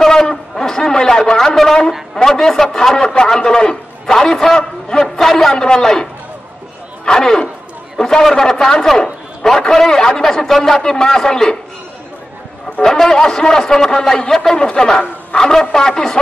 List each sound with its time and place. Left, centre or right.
0.0 s a sound: centre
2.1 s a man's voice: centre
7.1 s a man's voice: centre
12.8 s a man's voice: centre